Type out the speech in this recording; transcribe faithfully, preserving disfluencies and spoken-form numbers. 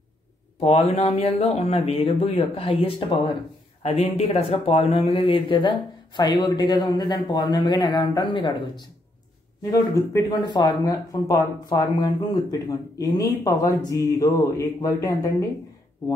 పాలినామియల్లో ఉన్న వేరియబుల్ యొక్క highest power. అదేంటి ఇక్కడ అసలు పాలినామియల్ లేదు కదా, ఫైవ్ ఒకటి కదా ఉంది, దాని పాలినామియల్ ఎలా అంటాను మీరు అడగచ్చు. మీరు ఒకటి గుర్తుపెట్టుకోండి, ఫార్ములా ఫార్ములా అనుకుని గుర్తుపెట్టుకోండి. Any power zero equal to ఎంతండి?